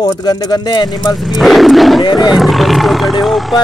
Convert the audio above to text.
बहुत गंदे गंदे एनिमल्स भी हैं। अरे अरे एनिमल्स को चढ़े हो ऊपर।